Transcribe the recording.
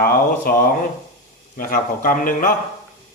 าวสอง นะครับเขากำหนึ่งเนาะ